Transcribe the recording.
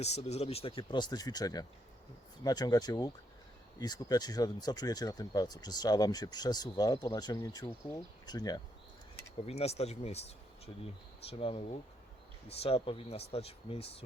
Jest sobie zrobić takie proste ćwiczenie. Naciągacie łuk i skupiacie się na tym, co czujecie na tym palcu. Czy strzała Wam się przesuwa po naciągnięciu łuku, czy nie. Powinna stać w miejscu, czyli trzymamy łuk i strzała powinna stać w miejscu.